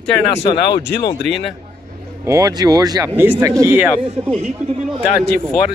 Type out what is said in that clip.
Internacional de Londrina, onde hoje a pista aqui tá de fora.